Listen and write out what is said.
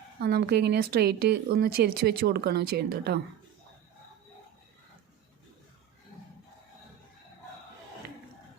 നമുക്ക് എങ്ങനെയാണ് സ്ട്രെയിറ്റ് ഒന്ന് ചെരിച്ച് വെച്ച് കൊടുക്കണം ചെയ്യുന്നത് കേട്ടോ.